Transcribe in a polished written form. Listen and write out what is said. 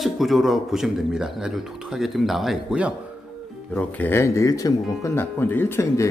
구조로 보시면 됩니다. 아주 독특하게 좀 나와 있고요. 이렇게 이제 1층 부분 끝났고, 이제 1층 이제